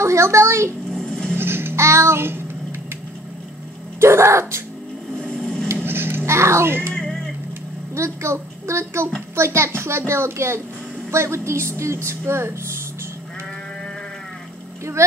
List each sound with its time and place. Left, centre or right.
0.0 s speech: right
1.0 s a sound: left
1.3 s music: right
1.8 s child singing: right
4.0 s a woman's voice: right
5.2 s a sound: centre
5.9 s a sound: right
6.9 s music: centre
7.9 s a woman's voice: right
15.0 s a woman's voice: right